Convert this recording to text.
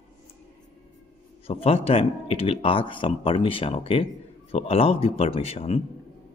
So first time it will ask some permission. Okay, so allow the permission.